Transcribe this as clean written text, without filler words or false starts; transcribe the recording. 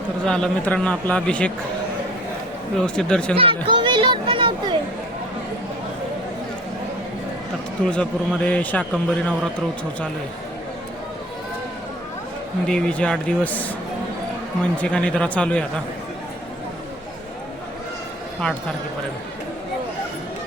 तर झालं मित्रांनो आपला अभिषेक, व्यवस्थित दर्शन झालं. बनवतोय. आता तुळजापूरमध्ये शाकंभरी नवरात्र उत्सव चालू आहे. देवीचे 8 दिवस मंचिका निद्रा चालू आहे आता 8 तारखेपर्यंत.